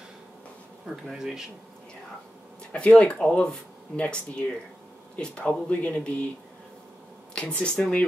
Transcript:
organization. Yeah. I feel like all of next year is probably going to be consistently